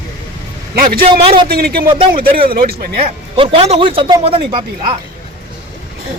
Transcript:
நான் விஜயகுமார் ஒருத்தங்க நிற்கும் போது தான் உங்களுக்கு தெரியும். அந்த நோட்டீஸ் பண்ணி ஒரு குழந்தை உயிர் சத்தம் போது தான் நீங்க பாப்பீங்களா?